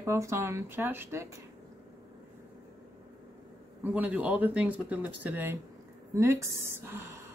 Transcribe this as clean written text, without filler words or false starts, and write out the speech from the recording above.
Off some ChapStick. I'm going to do all the things with the lips today. NYX.